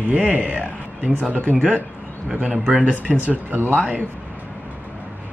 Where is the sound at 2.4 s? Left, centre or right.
Centre; by 3.7 s right.